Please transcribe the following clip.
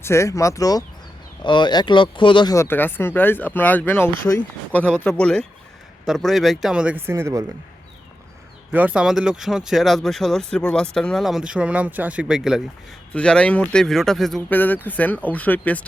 হচ্ছে মাত্র 1,10,000 টাকা আস্কিং প্রাইস। আপনারা আসবেন, অবশ্যই কথাবার্তা বলে তারপরে এই বাইকটা আমাদের কাছে নিতে পারবেন। ভিউয়ার্স, আমাদের লোকেশন হচ্ছে রাজবাড়ী সদর, শ্রীপুর বাস টার্মিনাল। আমাদের শোরুমের নাম হচ্ছে আশিক বাইক গ্যালারি। তো যারা এই মুহূর্তে এই ভিডিওটা ফেসবুক পেজে দেখতেছেন, অবশ্যই পেজটা